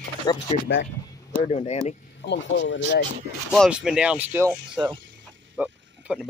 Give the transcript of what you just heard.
Rubber steers back. They're doing dandy. I'm on the four-wheeler today. Glove's been down still, so, but I'm putting a